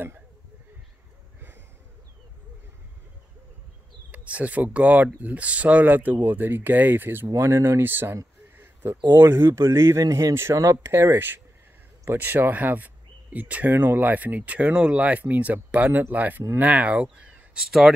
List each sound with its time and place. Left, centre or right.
4.1 s speech: centre
7.3 s speech: right; by 17.9 s centre